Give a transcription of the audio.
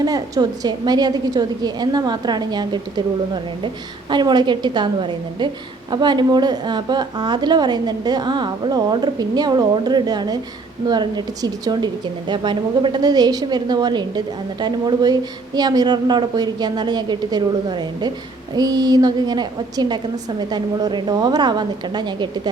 ചോദിച്ചേ, മര്യാദയ്ക്ക് ചോദിക്കുക, എന്നാൽ മാത്രമാണ് ഞാൻ കെട്ടിത്തരുള്ളൂ എന്ന് പറയുന്നുണ്ട്. അനുമോളെ കെട്ടിത്താന്ന് പറയുന്നുണ്ട്. അപ്പോൾ അനുമോള്, അപ്പോൾ ആദില പറയുന്നുണ്ട്, ആ അവൾ ഓർഡർ, പിന്നെ അവൾ ഓർഡർ ഇടുകയാണ് എന്ന് പറഞ്ഞിട്ട് ചിരിച്ചുകൊണ്ടിരിക്കുന്നുണ്ട്. അപ്പോൾ അനുമോൾക്ക് പെട്ടെന്ന് ദേഷ്യം വരുന്ന പോലെ ഉണ്ട്. എന്നിട്ട് അനുമോൾ പോയി നീ ആ മിററിന്റെ അവിടെ പോയിരിക്കുക, എന്നാലേ ഞാൻ കെട്ടിത്തരുള്ളൂ എന്ന് പറയുന്നുണ്ട്. ഈ എന്നൊക്കെ ഇങ്ങനെ ഒച്ച ഉണ്ടാക്കുന്ന സമയത്ത് അനുമോൾ പറയുന്നുണ്ട്, ഓവറാവാൻ നിൽക്കണ്ട, ഞാൻ കെട്ടിത്തരാം.